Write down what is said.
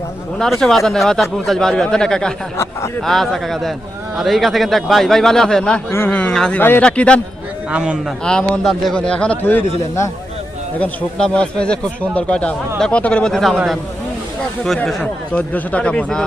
1500 বাজার নেই, হয়তো আর 50 বাড়বে, তাই না কাকা? আচ্ছা কাকা দেন। আর এই কাছে কিন্তু এক ভাই, ভাই ভালো আছেন না? ভাই এটা কি ধান? আমন ধান। আমন ধান দেখুন, এখনো থুয়ে দিছিলেন না, এখন শুকনা মশ পেয়েছে খুব সুন্দর। কয়টা আমন? এটা কত করে বলতেছে আমন ধান? 1400। 1400 টাকা মন।